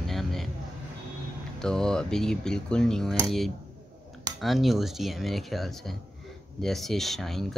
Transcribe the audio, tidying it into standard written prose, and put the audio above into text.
है हमने। तो अभी ये बिल्कुल न्यू है, ये अनयूज्ड ही है मेरे ख्याल से, जैसे शाइन।